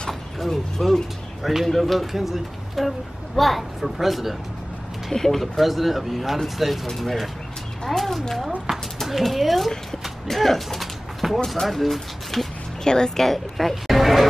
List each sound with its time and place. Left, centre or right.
0.4 s speech: centre
1.4 s speech: centre
5.1 s speech: centre
5.4 s speech: centre
10.2 s a sound: centre
11.6 s speech: centre
12.8 s speech: left
13.2 s speech: centre
13.8 s a sound: centre